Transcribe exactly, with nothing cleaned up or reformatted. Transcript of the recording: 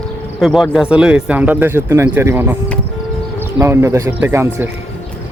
ওই বট গাছ লই এসেছে, আমরা দেশের তো আনছি মনে হয়। না অন্য দেশের থেকে আনছে।